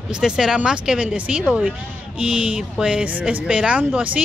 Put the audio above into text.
Usted será más que bendecido y pues esperando así.